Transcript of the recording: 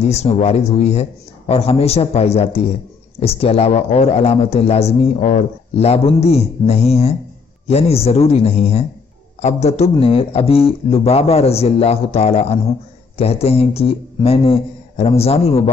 हदीस में वारिद हुई है और हमेशा पाई जाती है। इसके अलावा और अलामतें लाज़मी और लाबुंदी नहीं हैं, यानी ज़रूरी नहीं हैं। अब्दत इब्न अबी लुबाबा रज़ी अल्लाह ताला अन्हु कहते हैं कि मैंने रमज़ानुल।